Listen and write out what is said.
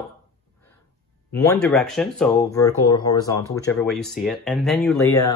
One direction, so vertical or horizontal, whichever way you see it, and then you lay a